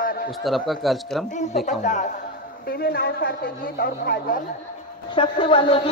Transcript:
उस तरफ का कार्यक्रम दिखाऊंगा। विभिन्न अवसर के गीत और भजन।